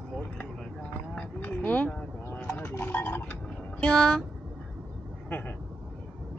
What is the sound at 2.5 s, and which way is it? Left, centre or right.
Clip-clop, left.